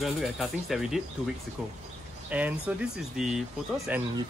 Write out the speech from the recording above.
We're going to look at cuttings that we did 2 weeks ago. And so this is the pothos, and you